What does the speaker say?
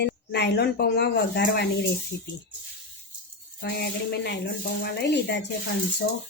Nylon પૌવા વઘારવાની recipe. તો અહીંયા આગળ મેં નાયલોન પૌવા લઈ લીધા છે 500.